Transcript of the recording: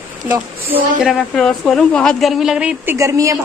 लो जरा मैं फिरोज बोलूँ, बहुत गर्मी लग रही है, इतनी गर्मी है।